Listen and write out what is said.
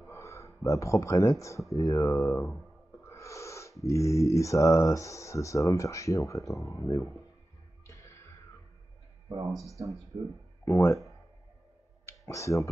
bah, propre et net. Et ça va me faire chier en fait, hein. Mais bon. Voilà, insister un petit peu. Ouais. C'est un peu.